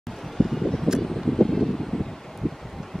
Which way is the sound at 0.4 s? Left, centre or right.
Left.